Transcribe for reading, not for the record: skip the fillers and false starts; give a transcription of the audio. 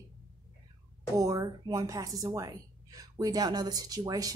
or one passes away. We don't know the situation.